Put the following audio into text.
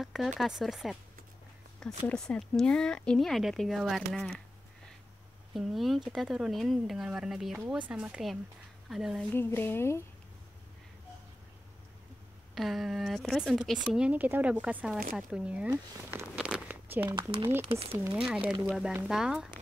Ke kasur set. Kasur setnya ini ada 3 warna. Ini kita turunin dengan warna biru sama krem. Ada lagi grey. Terus untuk isinya nih kita udah buka salah satunya. Jadi isinya ada 2 bantal.